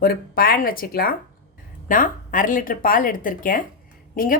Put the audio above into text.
ஒரு பேன் வச்சுக்கலாம். நான் 1/2 லிட்டர் பால் எடுத்திருக்கேன். நீங்கள்